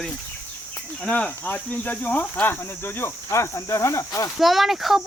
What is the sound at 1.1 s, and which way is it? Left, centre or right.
Cricket, left.